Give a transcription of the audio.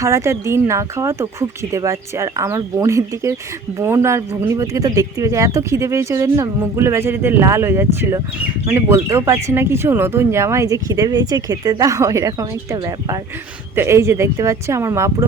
সারাটা দিন না খাওয়া তো খুব খিদে পাচ্ছে। আর আমার বোনের দিকে, বোন আর ভগ্নিপতিকে তো দেখতে পেয়েছে, এত খিদে পেয়েছে ওদের না, মুখগুলো বেচারিদের লাল হয়ে যাচ্ছিলো, মানে বলতেও পারছে না কিছু, নতুন জামাই যে খিদে পেয়েছে খেতে দাও, এরকম একটা ব্যাপার। তো এই যে দেখতে পাচ্ছ আমার মা পুরো।